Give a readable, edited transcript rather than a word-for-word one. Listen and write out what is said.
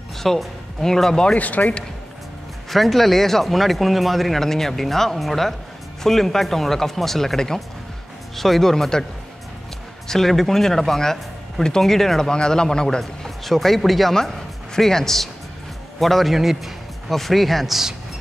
So உங்களோட பாடி straight, ஃப்ரண்ட்டில் லேசாக முன்னாடி குனிஞ்ச மாதிரி நடந்தீங்க அப்படின்னா உங்களோட ஃபுல் இம்பேக்ட் உங்களோட கஃப் மசிலில் கிடைக்கும். ஸோ இது ஒரு மெத்தட். சிலர் இப்படி குனிஞ்சு நடப்பாங்க, இப்படி தொங்கிட்டே நடப்பாங்க, அதெல்லாம் பண்ணக்கூடாது. ஸோ கை பிடிக்காமல் free hands, whatever you need, free hands.